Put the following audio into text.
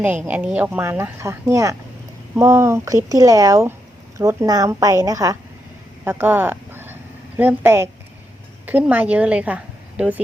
นงอันนี้ออกมานะคะ เนี่ย หม้อคลิปที่แล้ว รดน้ำไปนะคะ แล้วก็ เริ่มแตก ขึ้นมาเยอะเลยค่ะ ดูสิ